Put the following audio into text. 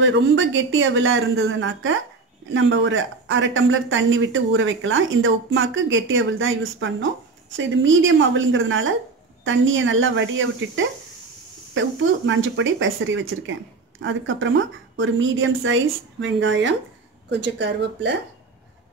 ரொம்ப கெட்டி அவலாக இருந்ததுனாக்கா நம்ம ஒரு அரை டம்ளர் தண்ணி விட்டு ஊற வைக்கலாம். இந்த உப்புமாக்கு கெட்டி அவல் தான் யூஸ் பண்ணோம். ஸோ இது மீடியம் அவலுங்கிறதுனால தண்ணியை நல்லா வடிய விட்டுட்டு உப்பு மஞ்சள் பொடி பெசரி வச்சுருக்கேன். அதுக்கப்புறமா ஒரு மீடியம் சைஸ் வெங்காயம், கொஞ்சம் கருவேப்பிலை.